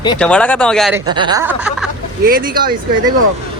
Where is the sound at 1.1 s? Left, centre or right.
Centre.